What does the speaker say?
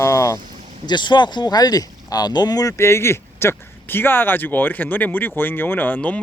이제 수확 후 관리, 논물 빼기, 즉 비가 와가지고 이렇게 논에 물이 고인 경우는 논물